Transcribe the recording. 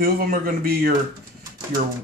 Two of them are going to be your